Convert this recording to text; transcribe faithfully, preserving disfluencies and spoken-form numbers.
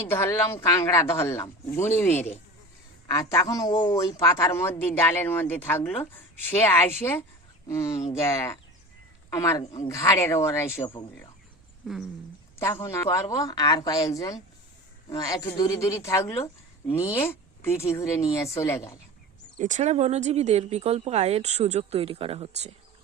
ধরলাম কাঁকড়া ধরলাম গুঁড়ি মেরে, আর তখন ও ওই পাতার মধ্যে ডালের মধ্যে থাকলো। সে আসে উম, যে আমার ঘাড়ের ওরা এসে পড়লো। তখন করবো আর কয়েকজন আহ, একটু দূরে দূরে থাকলো, নিয়ে পিঠি ঘুরে নিয়ে চলে গেল। এছাড়া বনজীবীদের বিকল্প আয়ের সুযোগ তৈরি করা হচ্ছে।